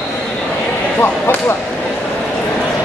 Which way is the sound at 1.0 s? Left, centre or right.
Left.